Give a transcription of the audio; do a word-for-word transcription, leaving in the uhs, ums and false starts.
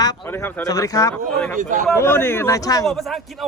สวัสดีครับ สวัสดีครับ โอ้นี่นายช่าง ภาษาอังกฤษเอา